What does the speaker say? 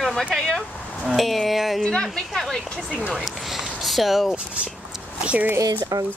Look at you. And do that, make that like kissing noise. So here it is on.